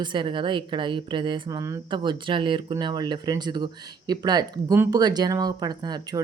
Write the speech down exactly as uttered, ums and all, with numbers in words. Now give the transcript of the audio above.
చూశారు కదా, ఇక్కడ ఈ ప్రదేశం అంతా వజ్రాలు ఏరుకునే వాళ్ళే ఫ్రెండ్స్. ఇదిగో ఇప్పుడు గుంపుగా జనం పడుతున్నారు చూడండి.